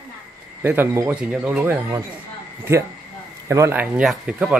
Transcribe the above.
Đấy, toàn bộ quá trình em đấu nối là hoàn thiện. Em nói lại, nhạc thì cấp vào.